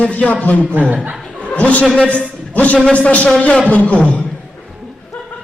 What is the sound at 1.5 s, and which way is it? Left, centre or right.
Speech, left.